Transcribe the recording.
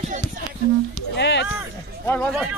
Yes.